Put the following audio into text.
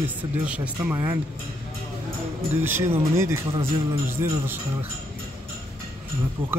ډېر ښایسته ماهیان دي، ډېرې ښې نمونې دي. که ورته زیاده لږ نږدې درته ښکاره کړم. پوکه.